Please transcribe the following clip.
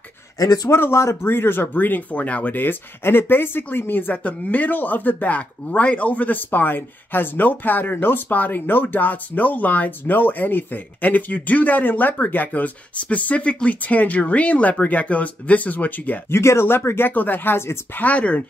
And it's what a lot of breeders are breeding for nowadays. And it basically means that the middle of the back, right over the spine, has no pattern, no spotting, no dots, no lines, no anything. And if you do that in leopard geckos, specifically tangerine leopard geckos, this is what you get. You get a leopard gecko that has its pattern